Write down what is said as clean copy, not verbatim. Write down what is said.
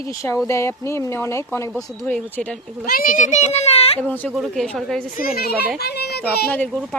চিকিৎসাও দেয় আপনি এমনি অনেক অনেক বছর ধরেই হচ্ছে এটা এগুলোর সাথে জড়িত, এবং হচ্ছে গরুকে সরকারি যে সিমেন্টগুলো দেয়, তো আপনাদের গরু।